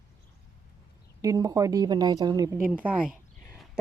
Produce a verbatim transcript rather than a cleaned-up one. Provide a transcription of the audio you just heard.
ดินบ่ค่อยดีปานใดจ้ะตรงนี้เป็นดินทราย